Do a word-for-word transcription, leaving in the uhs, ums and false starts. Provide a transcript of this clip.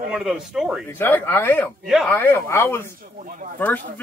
One of those stories. Exactly. I am. Yeah. I am. I was first.